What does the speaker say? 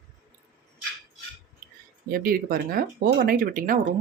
எப்படி இருக்குது பாருங்கள். ஓவர் நைட் விட்டிங்கன்னா ரொம்ப